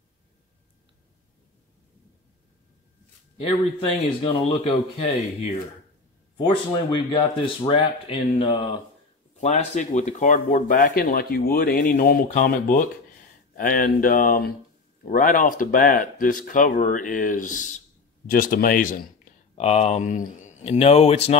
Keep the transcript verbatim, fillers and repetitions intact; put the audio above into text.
Everything is gonna look okay here. Fortunately, we've got this wrapped in, uh, plastic with the cardboard backing like you would any normal comic book. And, um, right off the bat, this cover is just amazing. Um, no, it's not.